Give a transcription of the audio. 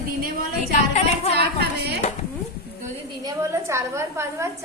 দিনে বলো চারবার চা খাবে, যদি দিনে বলো চারবার পাঁচবার।